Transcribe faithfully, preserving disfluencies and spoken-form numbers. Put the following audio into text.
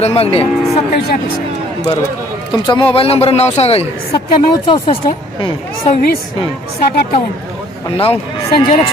मागणी आहे? सत्तावीसच्या अपेक्षा. बरोबर. तुमचा मोबाईल नंबर आणि नाव सांगा. सत्त्याण्णव चौसष्ट सव्वीस साठ अठ्ठावन्न. आणि नाव? संजय.